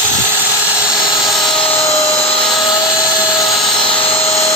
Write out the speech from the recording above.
(no speech)